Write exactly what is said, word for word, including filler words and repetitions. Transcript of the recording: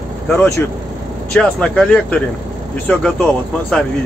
Короче, час на коллекторе, и все готово. Вот сами видите.